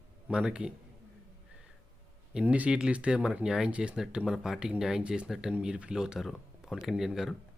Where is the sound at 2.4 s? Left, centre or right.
Centre.